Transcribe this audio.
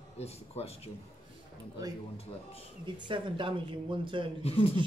Is the question on everyone's lips. You did 7 damage in one turn using.